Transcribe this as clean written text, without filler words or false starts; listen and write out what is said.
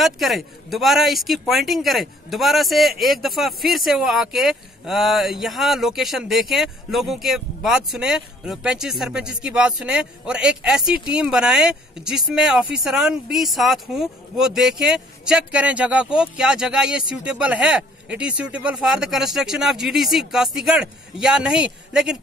करे, दोबारा इसकी पॉइंटिंग करे, दोबारा से एक दफा फिर से वो आके यहाँ लोकेशन देखें, लोगों के बात सुने, पंचेस सरपंचेस की बात सुने और एक ऐसी टीम बनाए जिसमें ऑफिसरान भी साथ हों, वो देखें, चेक करें जगह को, क्या जगह ये सूटेबल है, it is suitable for the construction of GDC Kastigarh या नहीं। लेकिन।